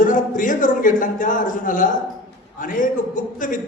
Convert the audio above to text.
अर्जुनाला प्रिय करून घेतला आणि त्या अर्जुनाला अनेक गुप्त विद्या.